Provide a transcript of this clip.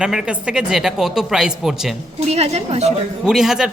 ম্যাডামের কাছ থেকে যে এটা কত প্রাইস পড়ছে। 20,500 টাকা। 20,000।